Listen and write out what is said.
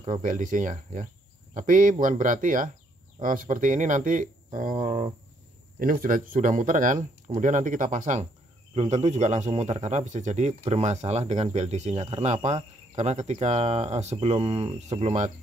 Ke BLDC-nya ya. Tapi bukan berarti ya seperti ini nanti ini sudah muter kan, kemudian nanti kita pasang, belum tentu juga langsung muter karena bisa jadi bermasalah dengan BLDC-nya. Karena apa? Karena ketika sebelum